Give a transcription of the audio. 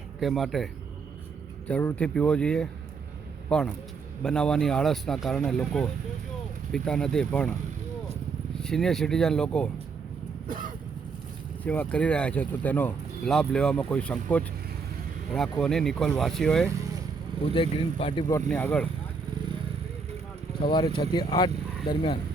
તે માટે જરૂરથી પીવો જોઈએ. પણ બનાવવાની આળસના કારણે લોકો પીતા નથી, પણ સિનિયર સિટીઝન લોકો સેવા કરી રહ્યા છે તો તેનો લાભ લેવામાં કોઈ સંકોચ રાખવો નહીં. નિકોલ વાસીઓએ ઉદય ગ્રીન પાર્ટી પ્લોટની આગળ સવારે 6થી 8 દરમિયાન.